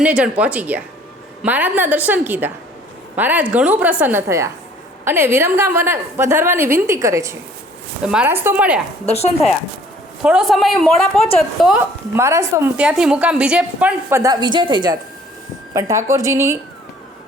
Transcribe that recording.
બંને જણ પહોંચી ગયા. મહારાજના દર્શન કીધા. મહારાજ ઘણું પ્રસન્ન થયા અને વિરમગામ પધારવાની વિનંતી કરે છે. મહારાજ તો મળ્યા, દર્શન થયા. થોડો સમય મોડા પહોંચત તો મહારાજ તો ત્યાંથી મુકામ બીજે પણ વિજય થઈ જાત, પણ ઠાકોરજીની.